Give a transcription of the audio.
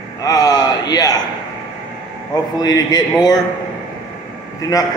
Yeah. Hopefully to get more. Do not.